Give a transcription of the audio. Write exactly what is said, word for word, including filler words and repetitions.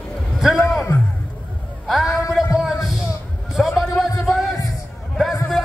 Dillon, I'm with a punch. Somebody waiting for this. That's the.